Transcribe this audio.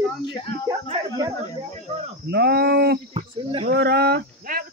9-16।